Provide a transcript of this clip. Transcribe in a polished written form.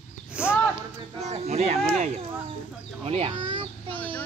Molèya, molèya, yâ. Molèya.